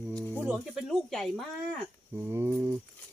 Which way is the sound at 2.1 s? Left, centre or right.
Right.